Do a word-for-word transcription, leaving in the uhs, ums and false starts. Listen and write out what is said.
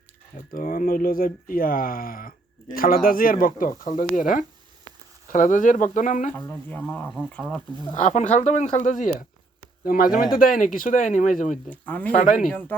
এখন হইলো যে ইয়া খালেদা জিয়ার ভক্ত, খালেদা জিয়ার, হ্যাঁ, খালেদা জিয়ার ভক্ত নাম না? খালেদা জিয়া আমার এখন খালা তো। আপন খালতো বোন খালেদা জিয়া মাঝে মধ্যে দেয়নি, কিছু দেয়নি মাঝে মধ্যে। আমি ফাটায়নি? পর্যন্ত।